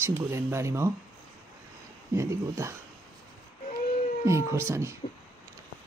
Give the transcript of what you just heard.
घुरेनबारीमा हो। यहाँदेखि उता यहीँ खोर्सानी।